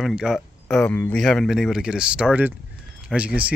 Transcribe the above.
We haven't been able to get it started. As you can see,